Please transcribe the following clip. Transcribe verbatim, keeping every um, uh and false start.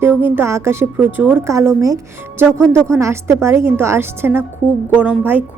কিন্তু আকাশে প্রচুর কালো মেঘ, যখন তখন আসতে পারে, কিন্তু আসছে না। খুব গরম ভাই।